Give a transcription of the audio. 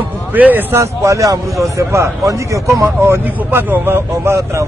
Pour payer essence pour aller en brousse, on ne sait pas. On dit que comment on dit faut pas qu'on va travailler.